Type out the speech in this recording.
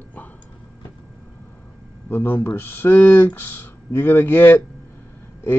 The number 6. You're going to get a